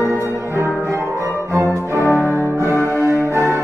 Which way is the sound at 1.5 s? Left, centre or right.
Right.